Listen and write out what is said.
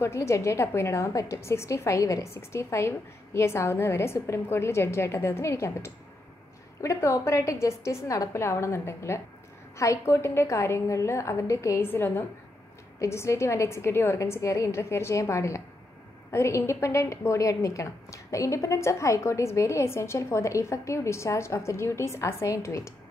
കോർട്ടിൽ ജഡ്ജായിട്ട് അപ്പോയിൻറ്റഡ് ആവാൻ പറ്റും. 65 വരെ, 65 ഇയേഴ്സ് ആവുന്നത് വരെ സുപ്രീം കോടതിയിൽ ജഡ്ജായിട്ട് അദ്ദേഹത്തിന് ഇരിക്കാൻ പറ്റും. ഇവിടെ പ്രോപ്പറായിട്ട് ജസ്റ്റിസ് നടപ്പിലാവണമെന്നുണ്ടെങ്കിൽ ഹൈക്കോർട്ടിന്റെ കാര്യങ്ങളിൽ അവരുടെ കേസിലൊന്നും legislative and executive organs കയറി ഇന്റർഫിയർ ചെയ്യാൻ പാടില്ല. അതൊരു ഇൻഡിപെൻഡൻറ്റ് ബോഡിയായിട്ട് നിൽക്കണം. The independence of High Court is very essential for the effective discharge of the duties assigned to it.